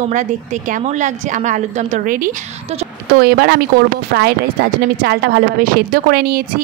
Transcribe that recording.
তোমরা দেখতে কেমন লাগছে। আমার আলুর দম তো রেডি। তো এবার আমি করব ফ্রায়েড রাইস। তার জন্য আমি চালটা ভালোভাবে সেদ্ধ করে নিয়েছি।